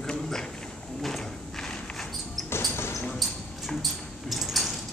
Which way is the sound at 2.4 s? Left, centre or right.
Left.